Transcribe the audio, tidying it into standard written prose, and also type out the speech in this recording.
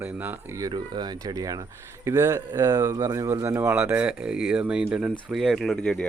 പറയുന്ന ഈ ഒരു ചെടിയാണ്. ഇത് പറഞ്ഞ പോലെ തന്നെ വളരെ മെയിന്റനൻസ് ഫ്രീ ആയിട്ടുള്ളൊരു ചെടിയാണ്.